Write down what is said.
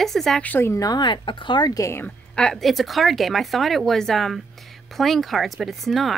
This is actually not a card game. It's a card game. I thought it was playing cards, but it's not.